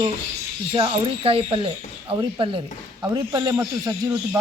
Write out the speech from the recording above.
ವಿಷ ಅವರಿಕಾಯಿ ಪಲ್ಯ, ಅವ್ರಿ ಪಲ್ಯ ರೀ. ಅವ್ರಿ ಪಲ್ಯ ಮತ್ತು ಸಜ್ಜಿ ರೊಟ್ಟಿ.